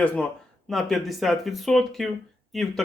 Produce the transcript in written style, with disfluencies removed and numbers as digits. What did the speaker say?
На 50% і в